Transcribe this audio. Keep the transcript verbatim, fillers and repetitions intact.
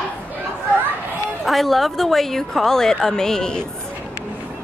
I love the way you call it a maze.